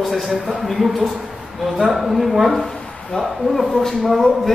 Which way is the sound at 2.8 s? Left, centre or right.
Left.